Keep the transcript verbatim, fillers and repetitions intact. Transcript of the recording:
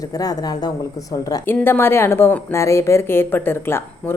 இருக்கிறேன். அதனால தான் உங்களுக்கு சொல்கிறேன். இந்த மாதிரி அனுபவம் நிறைய பேருக்கு ஏற்பட்டு இருக்கலாம்.